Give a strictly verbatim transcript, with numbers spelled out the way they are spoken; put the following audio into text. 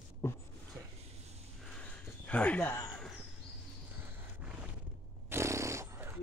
Hi. No.